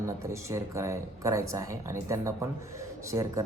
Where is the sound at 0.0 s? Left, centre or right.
Centre.